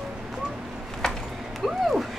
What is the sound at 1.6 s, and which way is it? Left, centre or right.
Speech, centre.